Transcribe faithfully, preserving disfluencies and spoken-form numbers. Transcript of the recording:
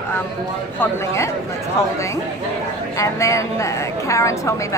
Um, hodling it, it's holding. And then uh, Karen told me about